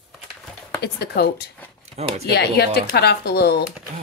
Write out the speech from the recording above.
It's the coat. Oh, it's got little, Yeah, you have to cut off the little.